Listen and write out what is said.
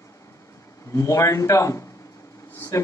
Momentum से।